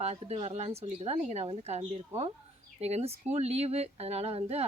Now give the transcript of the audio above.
பார்த்துட்டு வரலான்னு சொல்லிட்டு தான் இன்றைக்கி நான் வந்து கிளம்பியிருக்கோம். இன்றைக்கி வந்து ஸ்கூல் லீவு, அதனால் வந்து.